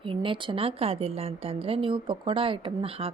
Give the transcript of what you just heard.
ಎಣ್ಣೆ ಚೆನ್ನಾಗಿ ಕಾದಿಲ್ಲ ಅಂತಂದರೆ ನೀವು ಪಕೋಡ ಐಟಮ್ನ.